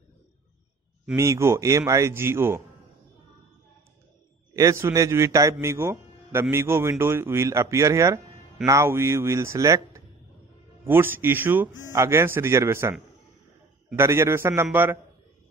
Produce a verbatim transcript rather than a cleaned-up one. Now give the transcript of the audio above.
Migo, M I G O. As soon as we type Migo, the Migo window will appear here. Now we will select goods issue against reservation. The reservation number.